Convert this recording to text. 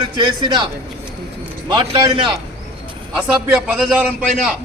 చేసిన మాట్లాడిన అసభ్య పదజాలం పైన.